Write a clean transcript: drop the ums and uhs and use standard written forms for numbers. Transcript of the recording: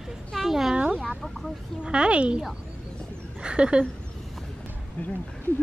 Hello. Hi.